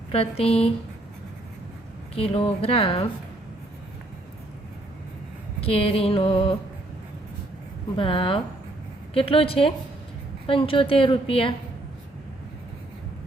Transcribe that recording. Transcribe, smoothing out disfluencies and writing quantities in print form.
પ્રતિ કિલોગ્રામ કેરીનો ભાવ કેટલો છે? 75 રૂપિયા.